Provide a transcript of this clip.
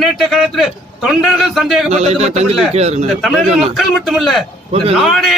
முன்னேற்ற கழகத்தில் தொண்டர்கள் சந்தேகப்பட்டது மட்டுமல்ல, இந்த தமிழக மக்கள் மட்டுமல்ல, இந்த நாடே.